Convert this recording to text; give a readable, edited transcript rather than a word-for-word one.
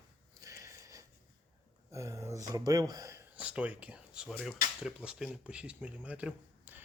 Зробив стойки, сварив три пластини по 6 мм.